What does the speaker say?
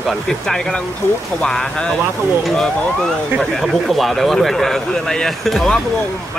ก่อน จิตใจกำลังทุกข์ผวาฮะ ภาวะพะวง เออภาวะพะวง พะพุกผวาแปลว่าอะไร คืออะไรอะ ภาวะพะวง